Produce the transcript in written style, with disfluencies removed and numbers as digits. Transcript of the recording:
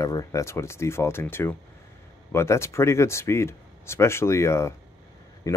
That's what it's defaulting to. But that's pretty good speed, especially, you know,